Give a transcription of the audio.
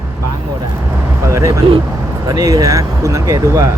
บางหมดอ่ะ เปิดให้มัน ตอนนี้นะคุณสังเกตดูว่า